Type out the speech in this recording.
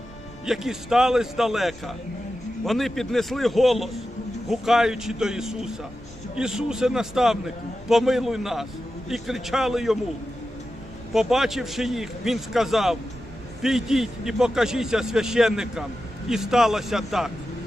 Які стали здалека. Вони піднесли голос, гукаючи до Ісуса: "Ісусе, наставнику, помилуй нас!" І кричали йому. Побачивши їх, Він сказав: "Підіть і покажіться священникам". І сталося так.